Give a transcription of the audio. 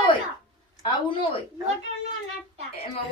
હોય, આવું ન હોય. એમાં.